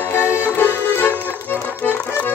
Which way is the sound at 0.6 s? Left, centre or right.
Left.